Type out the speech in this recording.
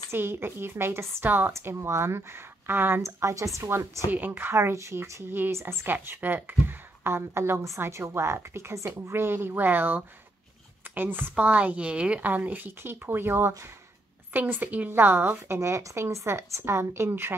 See that you've made a start in one, and I just want to encourage you to use a sketchbook alongside your work, because it really will inspire you. And if you keep all your things that you love in it, things that interest